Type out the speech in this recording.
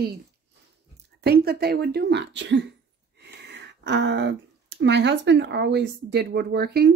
Think that they would do much. My husband always did woodworking.